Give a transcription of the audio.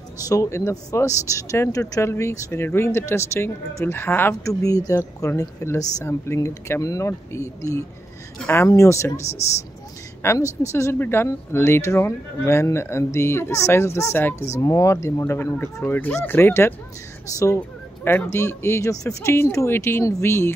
So in the first 10 to 12 weeks when you're doing the testing, it will have to be the chorionic villus sampling. It cannot be the amniocentesis. Amniocentesis will be done later on when the size of the sac is more, the amount of amniotic fluid is greater. So at the age of 15 to 18 weeks,